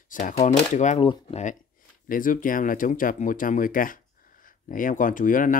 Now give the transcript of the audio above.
Xả kho nốt cho các bác luôn. Đấy. Lên giúp cho em là chống chập 110k. Đấy, em còn chủ yếu là.